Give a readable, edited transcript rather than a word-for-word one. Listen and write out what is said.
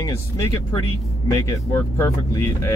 Is make it pretty, make it work perfectly.